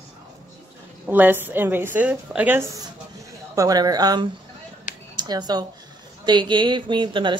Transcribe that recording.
Less invasive, I guess. But whatever. Yeah, so they gave me the medicine.